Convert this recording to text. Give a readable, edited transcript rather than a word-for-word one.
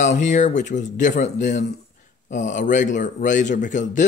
Here, which was different than a regular razor, because this